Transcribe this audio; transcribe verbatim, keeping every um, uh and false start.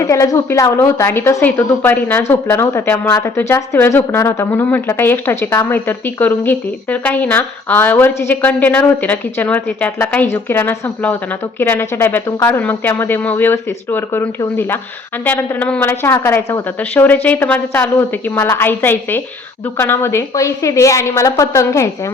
त्याला झोपी लावलं होतं आणि तसंही तो दुपारी ना झोपला नव्हता, त्यामुळे आता तो जास्त वेळ झोपणार होता. म्हणून म्हटलं काही एक्स्ट्राचे काम आहे तर ती करून घेते. तर काही ना अं, वरचे जे कंटेनर होते ना किचनवरचे, त्यातला काही जो किराणा संपला होता ना तो किराणाच्या डब्यातून काढून मग त्यामध्ये मग व्यवस्थित स्टोअर करून ठेवून दिला. आणि त्यानंतर ना मग मला चहा करायचा होता. तर शौर्याच्या इथं माझं चालू होतं की मला आई जायचंय दुकानामध्ये, पैसे दे आणि मला पतंग घ्यायचा आहे.